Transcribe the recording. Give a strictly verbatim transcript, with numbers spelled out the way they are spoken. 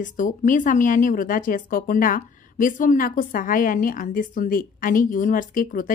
మీ సమయాన్ని వృధా చేసుకోకుండా విశ్వం నాకు సహాయాన్ని అందిస్తుంది అని యూనివర్స్కి కృతజ్ఞ.